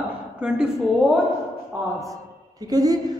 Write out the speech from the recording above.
24 hours, ठीक है जी।